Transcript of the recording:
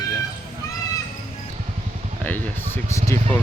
এই যে 64।